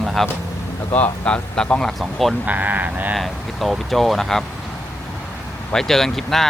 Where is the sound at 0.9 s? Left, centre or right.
Centre.